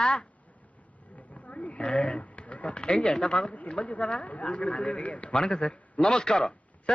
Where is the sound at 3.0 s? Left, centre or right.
Left.